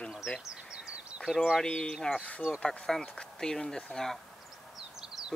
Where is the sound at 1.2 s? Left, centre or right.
Centre.